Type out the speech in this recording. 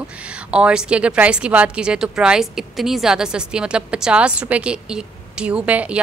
और इसकी अगर प्राइस की बात की जाए तो प्राइस इतनी ज़्यादा सस्ती है, मतलब 50 रुपये के ये ट्यूब है। या।